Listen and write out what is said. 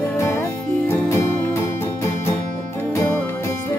Refuge, but the Lord is their